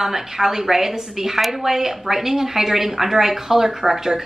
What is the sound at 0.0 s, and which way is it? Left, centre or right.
Speech, centre.